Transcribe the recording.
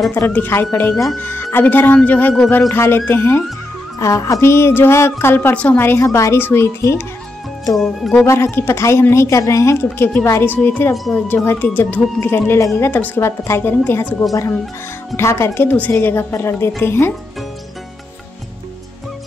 तरफ दिखाई पड़ेगा। अब इधर हम जो है गोबर उठा लेते हैं। अभी जो है कल परसों हमारे यहाँ बारिश हुई थी, तो गोबर की पथाई हम नहीं कर रहे हैं क्योंकि बारिश हुई थी। तब जो है जब धूप निकलने लगेगा तब उसके बाद पथाई करेंगे। तो यहाँ से गोबर हम उठा करके दूसरे जगह पर रख देते हैं।